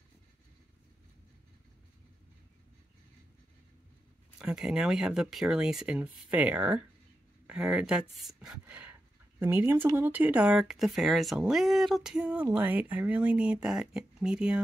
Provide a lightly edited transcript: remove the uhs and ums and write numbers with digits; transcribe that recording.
Okay, now we have the Purlisse in Fair. That's the medium's a little too dark. The fair is a little too light. I really need that medium.